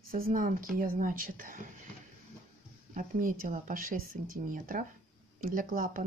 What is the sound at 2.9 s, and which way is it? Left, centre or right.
Speech, right.